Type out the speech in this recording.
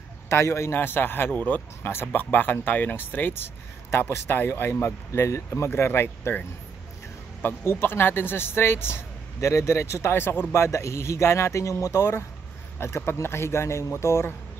Tayo ay nasa harurot, nasa bakbakan tayo ng straights, tapos tayo ay magra-right turn. Pag upak natin sa straights, dire-diretso tayo sa kurbada, ihihiga natin yung motor, at kapag nakahiga na yung motor,